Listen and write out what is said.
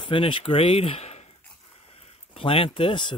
Finish grade, plant this.